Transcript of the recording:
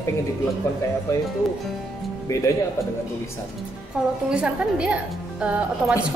Pengen diperlakukan kayak apa itu bedanya apa dengan tulisan? Kalau tulisan kan dia otomatis.